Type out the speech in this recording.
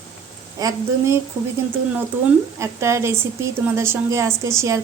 একদমই খুবই কিন্তু নতুন একটা রেসিপি তোমাদের সঙ্গে আজকে শেয়ার।